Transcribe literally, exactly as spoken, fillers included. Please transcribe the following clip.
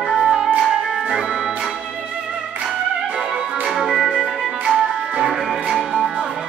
(no speech)